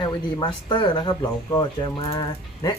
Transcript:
LED Master นะครับ เราก็จะมาแนะ